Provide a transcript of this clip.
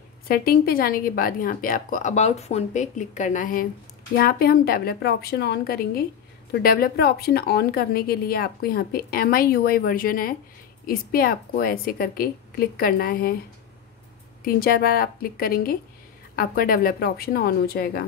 Setting पे जाने के बाद यहाँ पे आपको अबाउट फ़ोन पे क्लिक करना है। यहाँ पे हम developer option on करेंगे। तो developer option on करने के लिए आपको यहाँ पे MIUI version है, इस पर आपको ऐसे करके क्लिक करना है। 3-4 बार आप क्लिक करेंगे, आपका developer option on हो जाएगा।